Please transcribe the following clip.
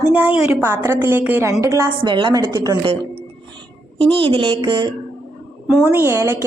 അതിനായി ഒരു പാത്രത്തിലേക്ക് 2 ഗ്ലാസ് വെള്ളമെടുത്തിട്ടുണ്ട്. ഇനി ഇതിലേക്ക് 3 ഏലക്ക.